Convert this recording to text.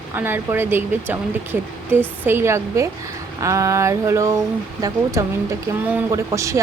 আনার পরে দেখবে চাউমিনটা খেতে সেই লাগবে। আর হলো দেখো চাউমিনটা কেমন করে কষিয়ে।